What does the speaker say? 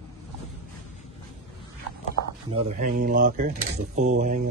Another hanging locker. It's the full hanging